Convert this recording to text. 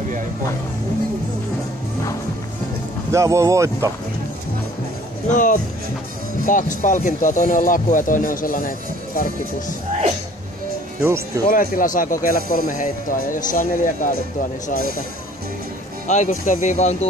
Mitä voi voittaa? No, kaksi palkintoa. Toinen on laku ja toinen on sellainen karkkipussi. Just. Poletilla saa kokeilla kolme heittoa ja jos saa neljä kaadettua, niin saa jotain. Aikuisten viiva on.